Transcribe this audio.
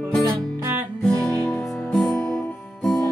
Young and.